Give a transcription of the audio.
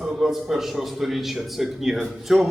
21 сторіччя, це книга цього.